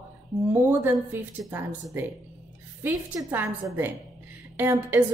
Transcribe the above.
more than 50 times a day. 50 times a day. And as